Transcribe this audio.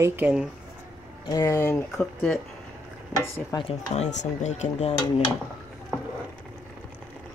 Bacon and cooked it. Let's see if I can find some bacon down in there.